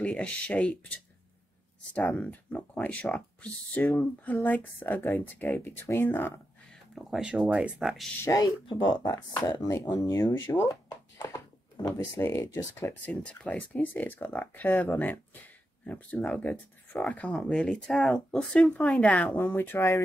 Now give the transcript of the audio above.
A shaped stand. Not quite sure. I presume her legs are going to go between that. Not quite sure why it's that shape, but that's certainly unusual. And obviously it just clips into place. Can you see it's got that curve on it? I presume that will go to the front. I can't really tell. We'll soon find out when we try her.